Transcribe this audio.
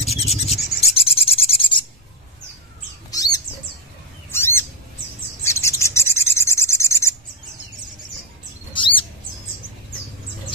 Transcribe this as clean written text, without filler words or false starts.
(no speech)